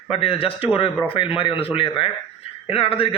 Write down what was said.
But இது just ஒரு profile மாதிரி வந்து சொல்லிடுறேன். என்ன நடந்திருக்கு.